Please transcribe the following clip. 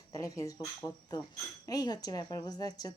তাহলে ফেসবুক করতো। এই হচ্ছে ব্যাপার, বুঝতে পারছো?